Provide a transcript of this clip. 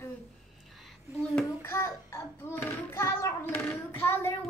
Blue color, blue color, blue color.